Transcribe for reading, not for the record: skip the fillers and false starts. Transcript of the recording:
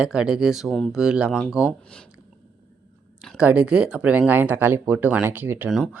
கடுகு, சோம்பு, லவங்கம், கடுகு, அப்புறம் வெங்காயம், தக்காளி போட்டு வணக்கி விட்டுறணும்.